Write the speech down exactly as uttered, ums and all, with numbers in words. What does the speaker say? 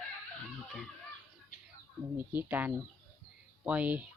อันนี้จ้ะ ดูวิธีการ ปล่อย